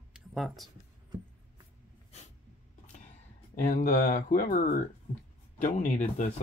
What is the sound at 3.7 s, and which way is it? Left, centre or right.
Mantra, left.